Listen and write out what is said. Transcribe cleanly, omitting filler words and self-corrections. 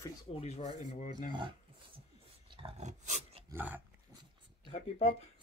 Thinks all is right in the world now. You happy, Bob?